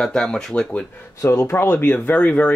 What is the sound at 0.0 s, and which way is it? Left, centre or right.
Speech, centre.